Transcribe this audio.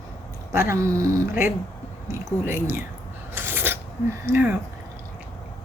Parang red yung kulay niya. Sarap.